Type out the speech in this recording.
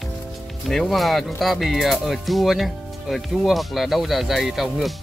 Nếu mà chúng ta bị ở chua nhé, ở chua hoặc là đau dạ dày trào ngược.